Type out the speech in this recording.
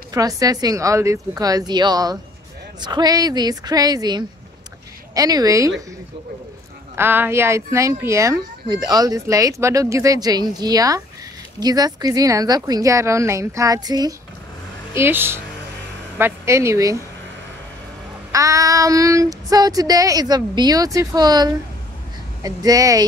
Processing all this because y'all, it's crazy, it's crazy. Anyway, yeah, it's 9 p.m. with all these lights. Bado giza haijaingia. Giza siku hizi inaanza kuingia around 9:30 ish. But anyway, so today is a beautiful day.